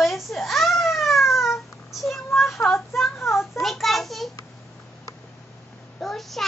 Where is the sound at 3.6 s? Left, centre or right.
Centre.